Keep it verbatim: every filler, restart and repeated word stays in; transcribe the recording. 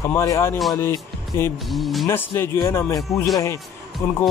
हमारे आने वाले नस्लें जो है ना महफूज रहें उनको।